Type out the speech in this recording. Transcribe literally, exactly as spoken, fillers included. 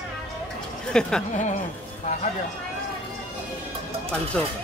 ปันสุก